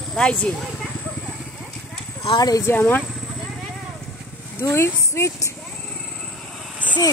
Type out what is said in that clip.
ভাইজি, আর এই যে আমার দুই সুইট।